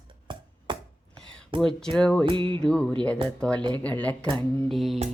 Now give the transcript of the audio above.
ವಜ್ರ ವೈಡೂರ್ಯದ ತೊಲೆಗಳ ಕಂಡೆ.